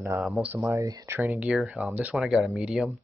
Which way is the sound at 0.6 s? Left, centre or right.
Right.